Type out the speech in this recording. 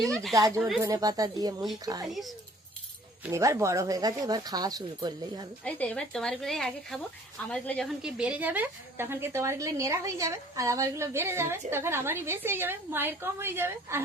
Bit, গাজর, ধনে পাতা দিয়ে মুড়ি খাই। এবার বড় হয়ে গেছে, এবার খাওয়া শুরু করলেই হবে। এই তো এবার তোমার গুলোই আগে খাবো, আমারগুলো যখন কি বেড়ে যাবে তখন কি তোমার গুলো নেড়া হয়ে যাবে, আর আমার গুলো বেড়ে যাবে তখন আমারই বেশি হয়ে যাবে, মায়ের কম হয়ে যাবে।